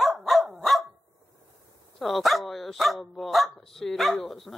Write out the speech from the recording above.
Такая собака, серьезно.